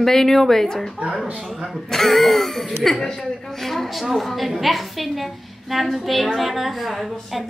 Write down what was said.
Ben je nu al beter? Ik moest nog een weg vinden naar mijn beenmerg. En